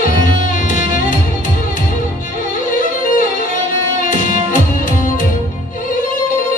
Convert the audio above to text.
(no speech)